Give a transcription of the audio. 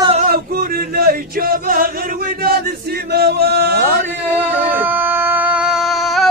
Kur la ičaba ɣer win ad simawari.